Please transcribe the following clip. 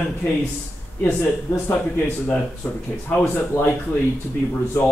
Case, is it this type of case or that sort of case? How is it likely to be resolved?